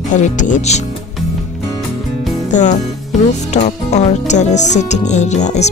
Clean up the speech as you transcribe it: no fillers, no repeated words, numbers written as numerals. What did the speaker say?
Heritage. The rooftop or terrace sitting area is